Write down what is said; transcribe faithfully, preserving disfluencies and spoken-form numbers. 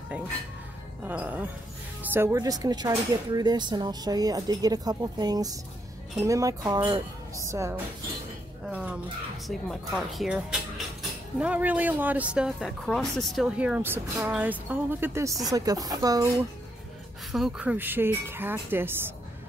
Thing. Uh, so we're just gonna try to get through this, and I'll show you. I did get a couple things, put them in my cart. So um, let's leave my cart here. Not really a lot of stuff. That cross is still here. I'm surprised. Oh, look at this. It's like a faux, faux crocheted cactus.